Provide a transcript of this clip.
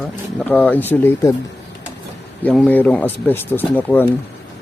Naka-insulated. Yung merong asbestos na kuwan.